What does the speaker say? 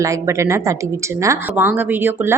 Like பட்டனை தட்டி விட்டுருங்க. வாங்க வீடியோக்குள்ளே.